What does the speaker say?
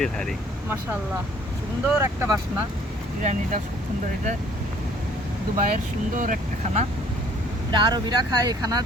হাড়ি। মাশাআল্লাহ, সুন্দর একটা বাসনা। বিরিয়ানিটা খুব সুন্দর। এটা দুবাইয়ের সুন্দর একটা খানা। এটা আরবিরা খায় এই খানা।